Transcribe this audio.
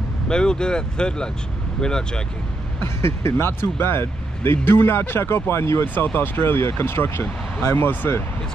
Maybe we'll do that third lunch. We're not joking. Not too bad. They do not check up on you in South Australia construction, I must say. It's